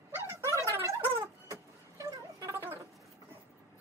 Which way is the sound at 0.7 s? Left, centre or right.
Right.